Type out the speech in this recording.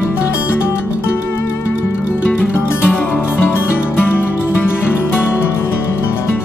(no speech)